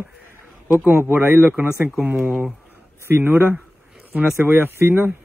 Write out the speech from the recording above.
O como por ahí lo conocen como finura, una cebolla fina.